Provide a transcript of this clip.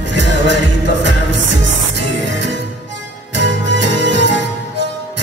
Говорит по-французски.